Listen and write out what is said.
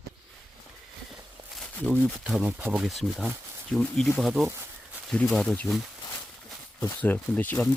여기부터 한번 파보겠습니다. 지금 이리 봐도 저리 봐도 지금 없어요. 근데 씨감자.